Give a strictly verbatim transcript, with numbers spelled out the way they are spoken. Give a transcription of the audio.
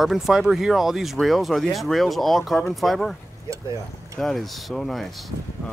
Carbon fiber here, all these rails, are these Yeah, rails all carbon fiber? Yep, they are. That is so nice.